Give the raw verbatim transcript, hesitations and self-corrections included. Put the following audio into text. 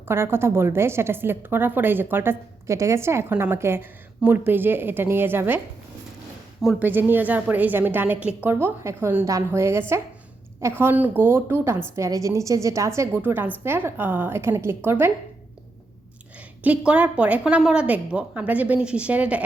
করার কথা বলবে, সেটা সিলেক্ট করার পরে এই যে কলটা কেটে গেছে। এখন আমাকে মূল পেজে এটা নিয়ে যাবে। মূল পেজে নিয়ে যাওয়ার পর এই যে আমি ডানে ক্লিক করব। এখন ডান হয়ে গেছে। এখন go to transfer, এই যে নিচে যেটা আছে go to transfer, এখানে ক্লিক করবেন। ক্লিক করার পর এখন আমরা দেখব আমরা যে বেনিফিশিয়ারিটা।